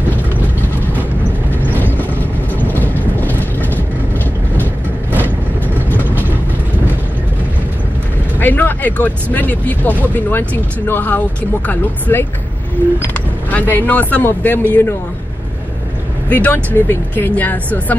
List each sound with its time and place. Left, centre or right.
1.5 s vehicle: left
2.5 s train: left
8.4 s a man's voice: left
16.3 s speech: centre